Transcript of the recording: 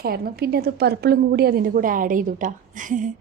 ആയിരുന്നു. പിന്നെ അത് പർപ്പിളും കൂടി അതിന്റെ കൂടെ ആഡ് ചെയ്തു കേട്ടോ.